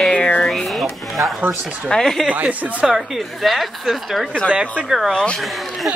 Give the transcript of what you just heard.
Mary. No, not her sister. My sister. Sorry, Zach's sister, because Zach's a girl.